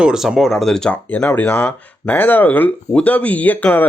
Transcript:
ஒரு சம்பவம் நடந்துருச்சாம். என்ன அப்படின்னா, நயன்தாரா அவர்கள் உதவி இயக்குனராக